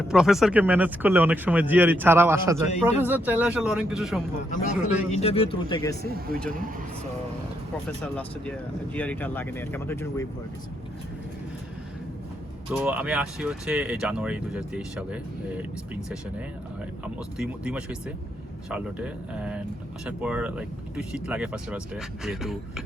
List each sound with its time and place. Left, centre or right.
0.1 s speech: centre
5.1 s speech: centre
6.0 s speech: right
8.0 s speech: centre
12.7 s speech: centre
17.2 s speech: centre